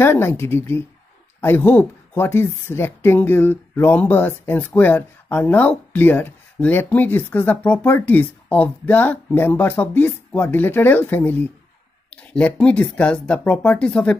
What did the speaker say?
90 degree. I hope what is rectangle, rhombus and square are now clear. Let me discuss the properties of the members of this quadrilateral family. Let me discuss the properties of a